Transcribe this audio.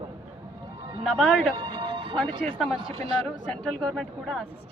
NABARD fund చేస్తామని చెప్పినారు. Central government కూడా అసిస్ట్.